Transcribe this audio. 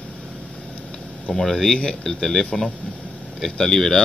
Como les dije, el teléfono está liberado.